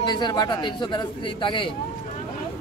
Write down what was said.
বাটা 382 দাগে।